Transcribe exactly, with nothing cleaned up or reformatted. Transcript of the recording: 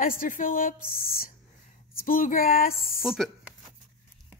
Esther Phillips. It's bluegrass. Flip it.